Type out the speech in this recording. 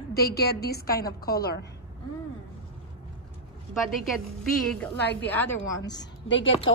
They get this kind of color. But they get big like the other ones. They get